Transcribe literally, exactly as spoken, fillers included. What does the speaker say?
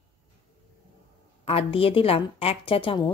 আর দিয়ে দিলাম এক চা চামচ।